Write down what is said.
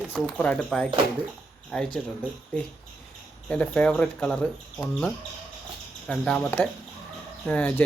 സൂപ്പറായിട്ട് പാക്ക് ചെയ്ത് അയച്ചിട്ടുണ്ട്. എൻ്റെ ഫേവറേറ്റ് കളറ് ഒന്ന്, രണ്ടാമത്തെ.